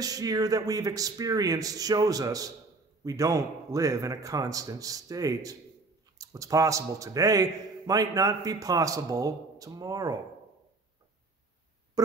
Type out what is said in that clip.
Year that we've experienced shows us we don't live in a constant state. What's possible today might not be possible tomorrow. But